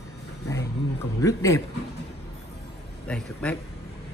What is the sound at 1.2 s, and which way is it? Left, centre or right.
Speech, centre.